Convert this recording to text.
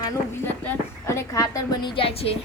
આનું વિઘટન અને ખાતર બની જાય છે.